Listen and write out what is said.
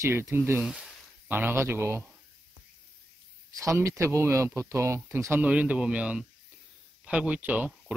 등등 많아가지고 산 밑에 보면 보통 등산로 이런 데 보면 팔고 있죠.